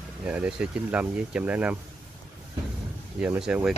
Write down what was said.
DC 95 với 105. Giờ mình sẽ quay.